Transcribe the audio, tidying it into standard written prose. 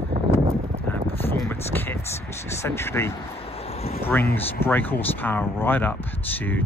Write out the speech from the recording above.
Performance kit, which essentially brings brake horsepower right up to